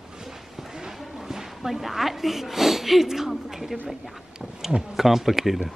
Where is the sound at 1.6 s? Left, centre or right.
Centre.